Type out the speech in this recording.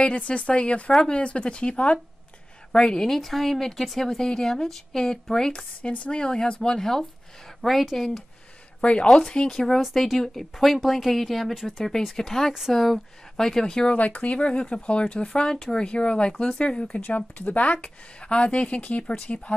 It's just like, the problem is with the teapot, right? Anytime it gets hit with any damage, it breaks instantly, only has one health, right? And right, all tank heroes, they do point blank AE damage with their basic attack. So like a hero like Kleavor who can pull her to the front, or a hero like Luther who can jump to the back, they can keep her teapot.